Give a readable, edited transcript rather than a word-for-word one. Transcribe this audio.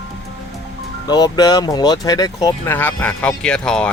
ระบบเดิมของรถใช้ได้ครบนะครับ อ่ะเข้าเกียร์ถอย